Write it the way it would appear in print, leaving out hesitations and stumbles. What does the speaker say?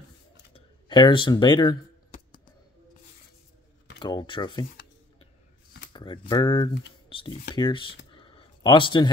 Harrison Bader, gold trophy. Greg Bird, Steve Pearce. Austin.